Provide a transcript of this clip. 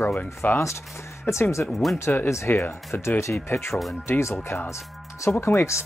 Growing fast. It seems that winter is here for dirty petrol and diesel cars. So what can we expect?